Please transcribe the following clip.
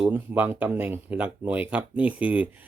0 วางตำแหน่งหลักหน่วยครับ นี่คือ